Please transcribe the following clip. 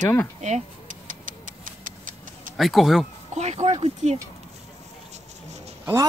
Chama? É. Aí correu. Corre, corre, cutia. Olha lá.